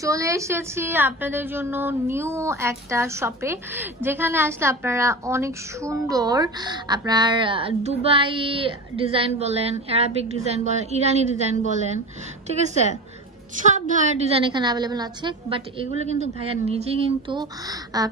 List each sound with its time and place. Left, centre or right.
0.0 s a woman's voice: centre
13.7 s a woman's voice: right